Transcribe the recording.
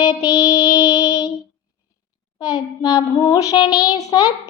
పద్మభూషణే.